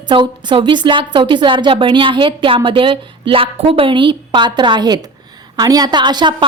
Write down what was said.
26,34,000 ज्या बहिणी आहेत त्यामध्ये लाखो बहिणी पात्र आहेत. आणि आता अशा